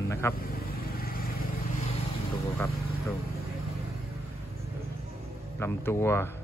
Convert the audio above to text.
นะครับ ดูครับดู ลำตัว